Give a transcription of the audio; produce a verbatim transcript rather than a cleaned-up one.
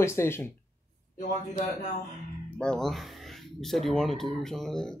Station. You want to do that now? You said you wanted to or something like that.